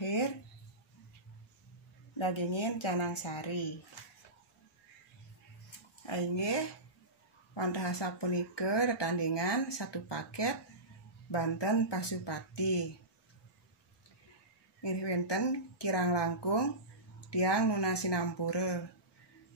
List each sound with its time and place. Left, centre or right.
0.0 s a sound: left
2.1 s a woman's voice: left
6.0 s speech: left
14.8 s speech: left